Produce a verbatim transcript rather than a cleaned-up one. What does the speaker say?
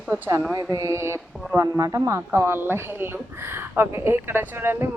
వచ్చాను. ఇది పూర్వం అనమాట, మా అక్క వాళ్ళ ఇల్లు. ఓకే, ఇక్కడ చూడండి.